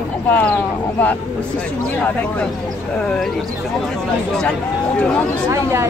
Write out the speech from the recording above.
On va aussi s'unir avec les différentes résidences sociales. On demande aussi dans nos